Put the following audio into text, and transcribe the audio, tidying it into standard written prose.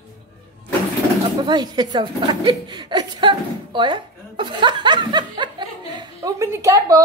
A pra vai essa vai. Olha. O menino quer.